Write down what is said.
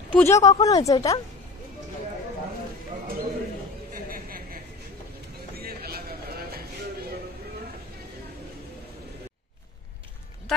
পুজো কখন হয়েছে এটা?